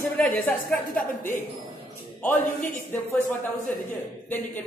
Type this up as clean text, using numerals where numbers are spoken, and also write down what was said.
Sebenarnya subscribe tu tak penting. All you need is the first 1000 saja. Then you can.